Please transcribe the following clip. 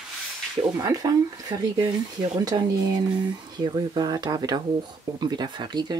Hier oben anfangen, verriegeln, hier runternähen, hier rüber, da wieder hoch, oben wieder verriegeln.